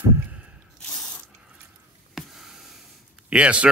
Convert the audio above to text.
Yes, there